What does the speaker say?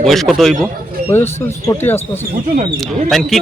বয়স কত হইব? বয়স 40 আশপাশ। তাই কি?